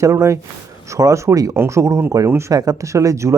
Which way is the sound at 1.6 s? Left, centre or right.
Right.